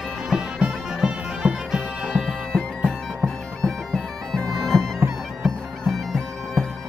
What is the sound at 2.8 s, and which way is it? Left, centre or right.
Bagpipes, centre.